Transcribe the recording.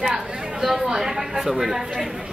Zone 1. What's up with it?